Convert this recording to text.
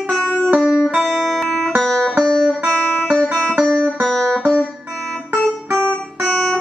(no speech)